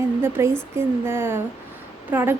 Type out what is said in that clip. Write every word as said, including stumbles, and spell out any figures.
இந்த ப்ரைஸ்க்கு இந்த ப்ராடக்ட்.